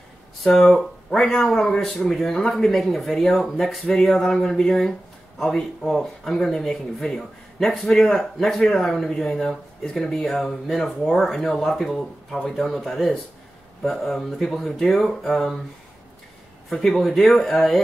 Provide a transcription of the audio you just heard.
So, right now what I'm going to be doing, I'm not going to be making a video. Next video that I'm going to be doing, I'm going to be making a video. Next video that I'm going to be doing, though, is going to be Men of War. I know a lot of people probably don't know what that is, but the people who do, for the people who do,